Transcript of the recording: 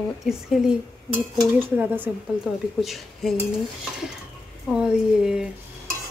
इसके लिए ये पोहे से ज़्यादा सिंपल तो अभी कुछ है ही नहीं। और ये।